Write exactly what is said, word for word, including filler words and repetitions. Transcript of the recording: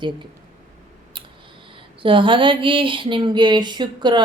So ಹಾಗಾಗಿ ನಿಮಗೆ ಶುಕ್ರ.